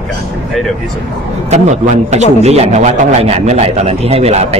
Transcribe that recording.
การอยู่ให้เร็วที่สุด กำหนดวันประชุมหรือยังครับว่าต้องรายงานเมื่อไหร่ตอนนั้นที่ให้เวลาไป